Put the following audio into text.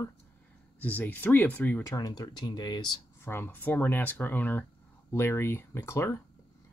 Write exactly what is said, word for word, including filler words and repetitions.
This is a three of three return in thirteen days from former NASCAR owner Larry McClure.